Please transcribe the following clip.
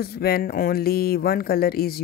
When only one color is